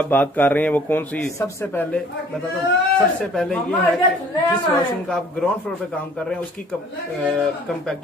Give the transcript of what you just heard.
बात कर रहे हैं वो कौन सी? सबसे पहले बताता हूँ, सबसे पहले ये है कि जिस वॉशरूम का आप ग्राउंड फ्लोर पे काम कर रहे हैं उसकी कंपैक्ट।